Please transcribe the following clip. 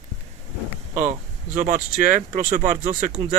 O, zobaczcie, proszę bardzo, sekundę.